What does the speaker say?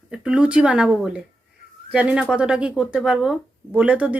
একটু লুচি বানাবো বলে, জানি না কতটা কি করতে পারবো, বলে তো।